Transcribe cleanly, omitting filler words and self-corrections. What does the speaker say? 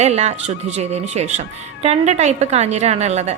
എല്ലാം ശുദ്ധി ചെയ്തതിന് ശേഷം രണ്ട് ടൈപ്പ് കാഞ്ഞിരാണ് ഉള്ളത്.